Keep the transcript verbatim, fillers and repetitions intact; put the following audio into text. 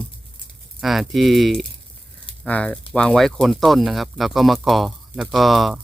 อ่าที่ อ่าวางไว้โคนต้นนะครับ แล้วก็มาก่อแล้วก็